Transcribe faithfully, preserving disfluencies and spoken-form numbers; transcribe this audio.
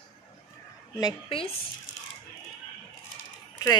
Neck piece.